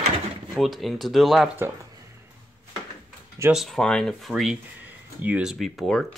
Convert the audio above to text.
put into the laptop. Just find a free USB port.